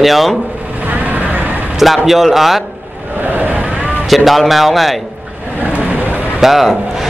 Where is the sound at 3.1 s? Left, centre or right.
Right.